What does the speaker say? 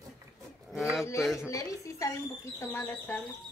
Ah, pues. Levi sí sabe un poquito más las tablas.